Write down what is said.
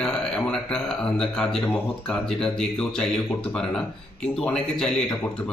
এমন একটা কাজ যেটা মহৎ কাজ, যেটা যে কেউ চাইলেও করতে পারে না, কিন্তু অনেকে চাইলে এটা করতে পারে।